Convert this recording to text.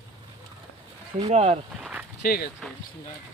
सिंगार। ठीक है, ठीक है।